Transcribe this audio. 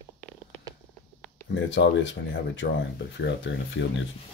I mean, it's obvious when you have a drawing, but if you're out there in the field and you're